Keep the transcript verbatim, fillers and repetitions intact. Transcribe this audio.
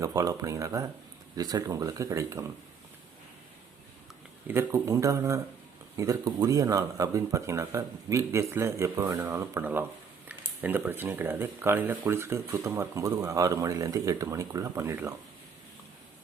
Follow பண்ணிங்கனாக்கா result உங்களுக்கு கிடைக்கும். இதற்கு உண்டான இதற்கு உரிய நாள் அப்படின்னு பார்த்தீங்கன்னாக்கா வீக் டேஸில் எப்போ வேணும்னாலும் பண்ணலாம், எந்த பிரச்சனையும் கிடையாது. காலையில் குளிச்சுட்டு சுத்தமாக இருக்கும்போது ஒரு ஆறு மணிலேருந்து எட்டு மணிக்குள்ளே பண்ணிடலாம்.